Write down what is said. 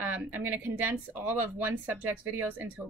I'm going to condense all of one subject's videos into